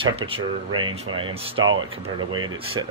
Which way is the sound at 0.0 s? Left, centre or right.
Centre.